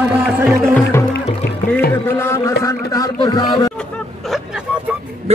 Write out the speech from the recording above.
Syed Mir Ghulam Hassan Talpur Sahib.